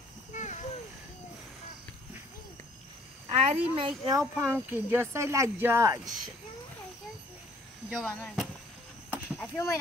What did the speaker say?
Ari make no pumpkin. Yo soy la judge. Yo gané. I feel my.